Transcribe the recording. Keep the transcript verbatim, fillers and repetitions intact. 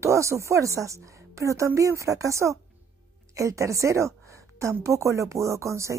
Todas sus fuerzas, pero también fracasó. El tercero tampoco lo pudo conseguir.